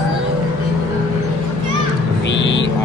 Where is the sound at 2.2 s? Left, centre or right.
Left.